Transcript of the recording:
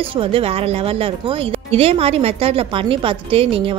வந்து வேறு லெவலில் இருக்கும். இதே மாதிரி மெத்தடில் பண்ணி பார்த்துட்டு நீங்கள்.